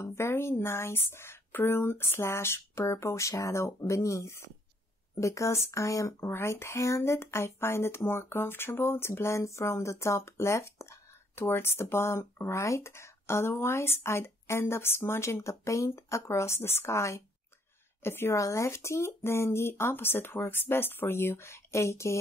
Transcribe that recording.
Very nice prune slash purple shadow beneath. Because I am right-handed, I find it more comfortable to blend from the top left towards the bottom right, otherwise I'd end up smudging the paint across the sky. If you're a lefty, then the opposite works best for you, aka.